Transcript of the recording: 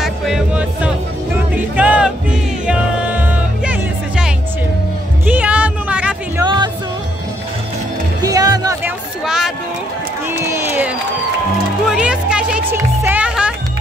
Com emoção do tricampeão. E é isso, gente. Que ano maravilhoso. Que ano abençoado. E por isso que a gente encerra.